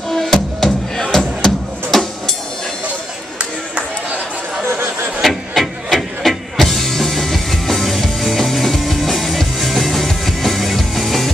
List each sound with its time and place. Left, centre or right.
0.1 s music: centre
4.6 s a sound: right
5.2 s music: centre